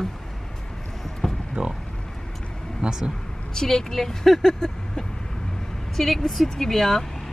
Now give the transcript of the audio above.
Do. Nasıl? Çilekli. Çilekli süt gibi ya.